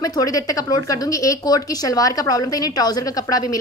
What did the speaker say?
मैं थोड़ी देर तक अपलोड कर दूंगी। एक कोट की शलवार का प्रॉब्लम था, इन्हें ट्राउजर का कपड़ा भी मिला।